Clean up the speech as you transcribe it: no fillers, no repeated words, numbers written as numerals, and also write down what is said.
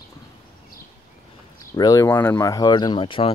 Really wanted my hood and my trunk.